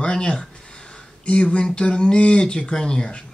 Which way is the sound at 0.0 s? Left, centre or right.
Left.